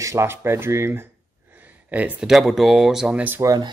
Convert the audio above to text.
Slash bedroom. It's the double doors on this one.